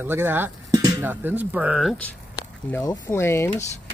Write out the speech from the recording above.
And look at that, nothing's burnt, no flames.